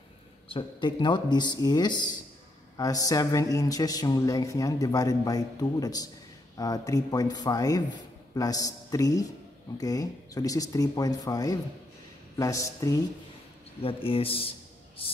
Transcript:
So take note, this is 7 inches yung length niyan divided by 2, that's 3.5 plus 3. Okay, so this is 3.5 plus 3, that is